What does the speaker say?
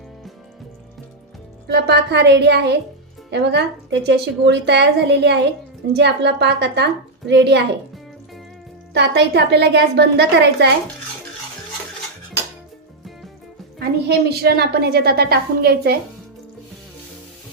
आपला पाक हा रेडी आहे. हे बघा, त्याची अशी गोळी तयार झालेली आहे, म्हणजे आपला पाक आता रेडी आहे. तर आता इथे आपल्याला गॅस बंद करायचा आहे आणि हे मिश्रण आपण ह्याच्यात आता टाकून घ्यायचं आहे.